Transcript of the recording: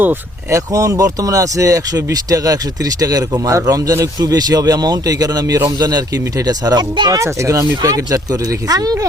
এখন বর্তমানে আছে 120 টাকা, 130 টাকা এরকম। আর রমজানে একটু বেশি হবে অ্যামাউন্ট, এই কারণে আমি রমজানে আর কি মিঠাইটা ছাড়াবো। আচ্ছা। এই কারণে আমি প্যাকেট চাট করে রেখেছি।